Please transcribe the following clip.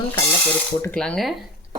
கடலப்பருப்பு போட்டுக்கலாங்க.